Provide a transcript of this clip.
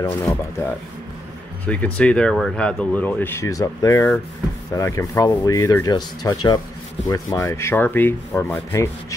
Don't know about that. So you can see there where it had the little issues up there that I can probably either just touch up with my Sharpie or my paint.